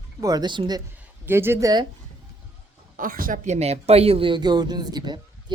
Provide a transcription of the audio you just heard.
Bu arada şimdi gece de ahşap yemeye bayılıyor gördüğünüz gibi.